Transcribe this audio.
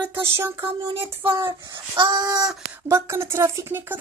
Taşıyan kamyonet var. Aa, bakın trafik ne kadar.